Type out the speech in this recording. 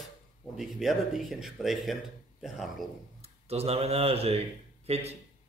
Und ich werde dich entsprechend behandeln. To znamená, že keď